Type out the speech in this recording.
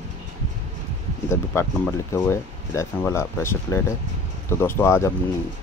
इधर भी part number लिखे हुए हैं। डायफ्राम वाला प्रेशर प्लेट है। तो दोस्तों आज हम।